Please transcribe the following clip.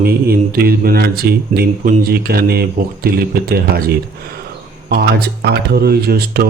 আমি ইন্দ্রজিৎ ব্যানার্জি দিনপঞ্জিকা নিয়ে ভক্তিলিপিতে হাজির। আজ 18ই জ্যৈষ্ঠ।